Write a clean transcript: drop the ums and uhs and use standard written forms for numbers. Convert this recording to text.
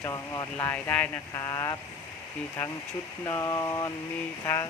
จองออนไลน์ได้นะครับ มีทั้งชุดนอน มีทั้ง